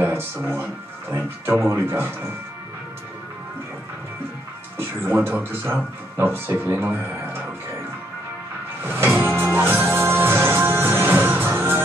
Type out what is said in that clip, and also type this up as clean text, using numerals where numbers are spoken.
That's the one. Thank you. Domo arigato. Sure you want to talk this out? Not particularly, no. Yeah, okay.